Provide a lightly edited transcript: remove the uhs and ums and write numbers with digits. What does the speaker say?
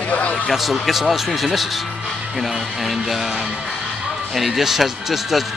Gets a lot of swings and misses, you know, and he just does.